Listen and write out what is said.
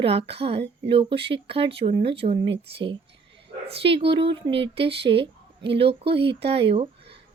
রাখাল লোকশিক্ষার জন্য জন্মেছে। শ্রীগুরুর নির্দেশে লোকহিতায়।